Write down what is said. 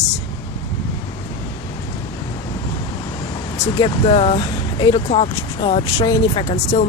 To get the 8 o'clock train if I can still